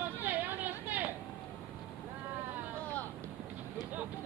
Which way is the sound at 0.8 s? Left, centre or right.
Right.